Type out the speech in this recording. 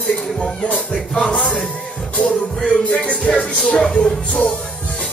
Taking my mark like Ponce. All the real niggas carry chalk, don't talk.